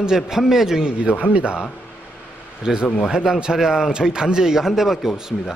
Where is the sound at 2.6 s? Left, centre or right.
Centre.